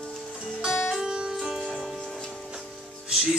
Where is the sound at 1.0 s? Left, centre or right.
Centre.